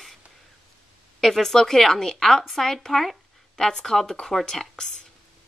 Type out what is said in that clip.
If it's located on the outside part, that's called the cortex.